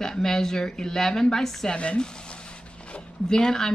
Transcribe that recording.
That measure 11 by 7. Then I'm